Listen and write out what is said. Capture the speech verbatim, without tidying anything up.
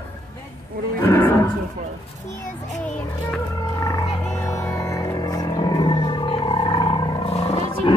What do we have so far? He is a herbivore and